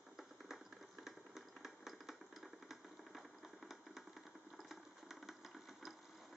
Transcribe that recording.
(no speech)